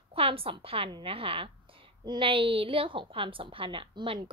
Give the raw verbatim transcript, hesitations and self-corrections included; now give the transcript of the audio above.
ความสัมพันธ์นะคะ ในเรื่องของความสัมพันธ์อะมัน